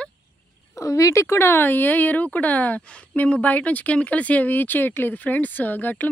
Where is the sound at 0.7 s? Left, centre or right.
Left.